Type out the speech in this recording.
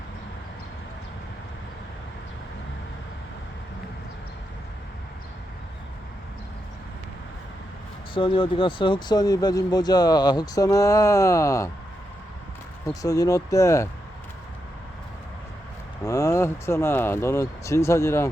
흑선이 어디 갔어? 흑선이 배 좀 보자. 흑선아, 흑선이는 어때? 아, 흑선아, 너는 진산이랑.